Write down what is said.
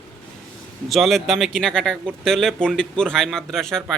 জলের দামে কেনাকাটা করতে হলে পণ্ডিতপুর হাই মাদ্রাসার।